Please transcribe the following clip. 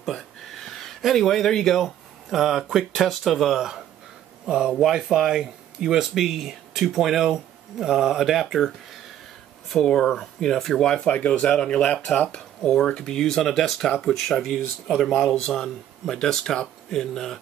But anyway, there you go. Quick test of a Wi-Fi USB 2.0 adapter for, you know, if your Wi-Fi goes out on your laptop, or it could be used on a desktop, which I've used other models on my desktop in